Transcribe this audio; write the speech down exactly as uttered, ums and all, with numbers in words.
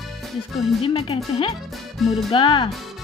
जिसको हिंदी में कहते हैं मुर्गा।